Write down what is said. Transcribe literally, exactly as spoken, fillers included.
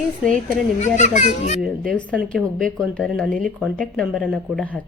ಸ್ನೇಹಿತರೆ, ನಿಮ್ಗೆ ಯಾರಿಗಾದ್ರೂ ಈ ದೇವಸ್ಥಾನಕ್ಕೆ ಹೋಗಬೇಕು ಅಂತಂದರೆ ನಾನಿಲ್ಲಿ ಕಾಂಟ್ಯಾಕ್ಟ್ ನಂಬರನ್ನು ಕೂಡ ಹಾಕಿ.